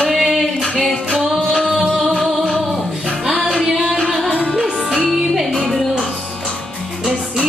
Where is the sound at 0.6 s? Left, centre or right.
Centre.